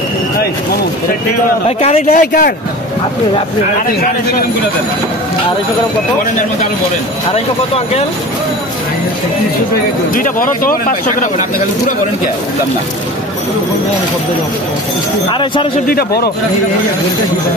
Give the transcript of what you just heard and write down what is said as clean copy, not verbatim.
250 গ্রাম কত? 250 কত আঙ্কেল? দুইটা বড় তো 500 গ্রাম। আপনি খালি পুরো বলেন কে? বুঝলাম না। 250 250 দুইটা বড়।